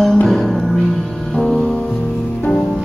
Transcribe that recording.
Memory.